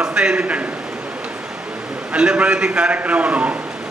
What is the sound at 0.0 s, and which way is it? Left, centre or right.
Speech, centre.